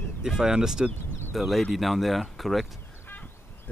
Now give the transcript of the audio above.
If I understood the lady down there correct.